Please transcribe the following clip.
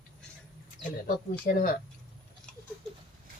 এনেকুৱা পৰিছে নহয়।